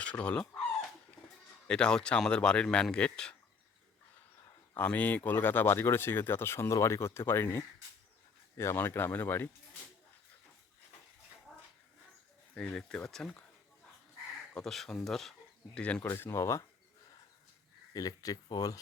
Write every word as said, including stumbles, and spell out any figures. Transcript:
শুরু হলো। এটা হচ্ছে আমাদের বাড়ির মেন গেট। আমি কলকাতা বাড়ি করেছি, কিন্তু এত সুন্দর বাড়ি করতে পারিনি। এ আমার গ্রামের বাড়ি। এই দেখতে পাচ্ছেন কত সুন্দর ডিজাইন করেছেন বাবা, ইলেকট্রিক পোল।